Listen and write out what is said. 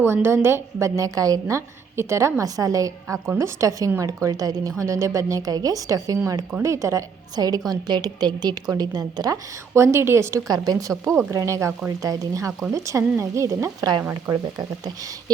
ಒಂದೊಂದೇ ಬದನೆಕಾಯಿನ ಈ ಥರ ಮಸಾಲೆ ಹಾಕ್ಕೊಂಡು ಸ್ಟಫಿಂಗ್ ಮಾಡ್ಕೊಳ್ತಾ ಇದ್ದೀನಿ. ಒಂದೊಂದೇ ಬದನೆಕಾಯಿಗೆ ಸ್ಟಫಿಂಗ್ ಮಾಡಿಕೊಂಡು ಈ ಥರ ಸೈಡಿಗೆ ಒಂದು ಪ್ಲೇಟಿಗೆ ತೆಗೆದಿಟ್ಕೊಂಡಿದ್ದ ನಂತರ ಒಂದು ಹಿಡಿಯಷ್ಟು ಕರ್ಬೇವಿನ ಸೊಪ್ಪು ಒಗ್ಗರಣೆಗೆ ಹಾಕ್ಕೊಳ್ತಾ ಇದ್ದೀನಿ. ಹಾಕ್ಕೊಂಡು ಚೆನ್ನಾಗಿ ಇದನ್ನು ಫ್ರೈ ಮಾಡ್ಕೊಳ್ಬೇಕಾಗತ್ತೆ.